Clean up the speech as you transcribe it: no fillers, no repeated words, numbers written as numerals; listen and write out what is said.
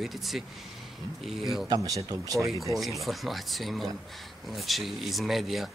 Virovitici. I tamo se to u stvari koliko desilo. Informaciju imam, znači, iz medija.